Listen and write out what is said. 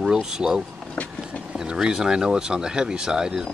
Real slow. And the reason I know it's on the heavy side is